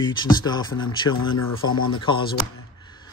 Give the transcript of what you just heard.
Beach and stuff and I'm chilling, or if I'm on the causeway.